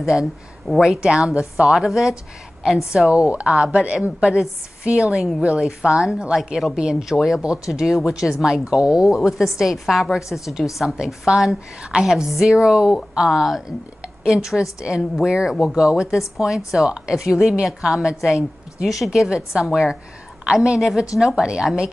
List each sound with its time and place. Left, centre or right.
0.0 s a woman's voice: centre
3.1 s a woman's voice: centre
9.1 s a woman's voice: centre
12.5 s a woman's voice: centre
13.3 s a woman's voice: centre
15.7 s a woman's voice: centre